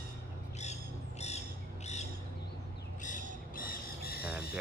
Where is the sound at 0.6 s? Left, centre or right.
Left.